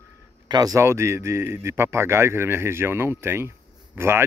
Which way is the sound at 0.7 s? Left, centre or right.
Right.